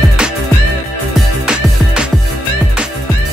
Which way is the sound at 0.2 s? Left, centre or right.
Right.